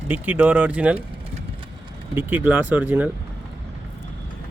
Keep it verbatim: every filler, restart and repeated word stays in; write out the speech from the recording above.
Dickey door original, dickey glass original.